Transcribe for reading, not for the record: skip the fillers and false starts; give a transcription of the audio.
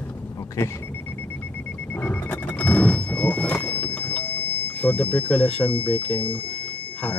Okay. So the pre-collision braking.